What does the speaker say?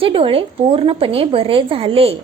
डोळे पूर्णपणे बरे झाले.